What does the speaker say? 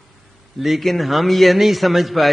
लेकिन हम यह नहीं समझ पाए।